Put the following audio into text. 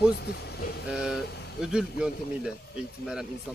Pozitif ödül yöntemiyle eğitim veren insan.